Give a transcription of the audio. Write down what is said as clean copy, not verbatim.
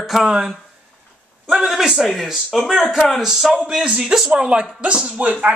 Khan. Let me say this. Amir Khan is so busy. This is what I like. This is what I